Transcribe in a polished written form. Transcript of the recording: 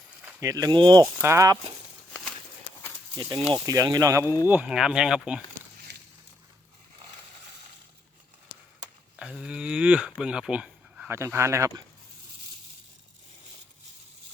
เห็ดละโงกครับ เห็ดละโงกเหลืองพี่น้องครับอู้งามแฮงครับผม เออเบิ่งครับผมหาจันพานเลยครับ